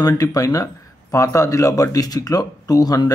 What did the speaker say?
70 పైన, పాత ఆదిలాబాద్ డిస్టిక్లో 200.